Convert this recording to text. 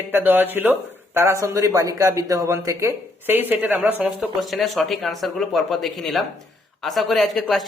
সেটটা দেওয়া ছিল তারাসুন্দরী বালিকা বিদ্যাভবন থেকে, সেই সেটের আমরা সমস্ত কোশ্চেনের সঠিক আনসারগুলো পরপর দেখে নিলাম। আশা করি আজকের ক্লাস।